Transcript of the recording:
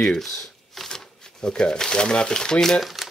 Use. Okay, so I'm gonna have to clean it.